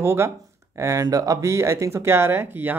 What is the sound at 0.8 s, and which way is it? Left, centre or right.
Speech, right.